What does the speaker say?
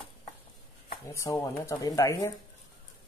Nhét sâu vào nhé, cho đến đáy nhé.